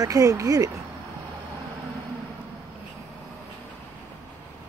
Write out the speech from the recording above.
I can't get it.